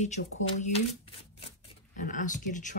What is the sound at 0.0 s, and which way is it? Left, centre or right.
Speech, left.